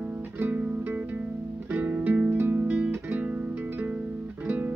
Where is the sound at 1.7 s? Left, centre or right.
Right.